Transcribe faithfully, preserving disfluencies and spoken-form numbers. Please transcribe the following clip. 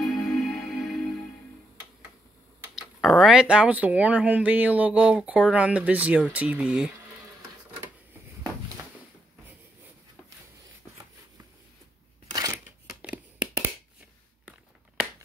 Alright, that was the Warner Home Video logo recorded on the Vizio T V.